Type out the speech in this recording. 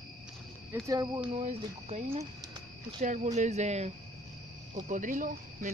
Este árbol no es de cocaína, este árbol es de cocodrilo.